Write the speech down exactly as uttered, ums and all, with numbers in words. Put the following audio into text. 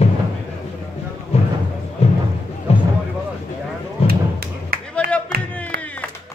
Viva gli alpini!